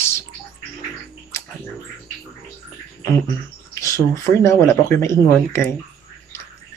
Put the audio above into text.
So, for now, wala pa ko maingon kay.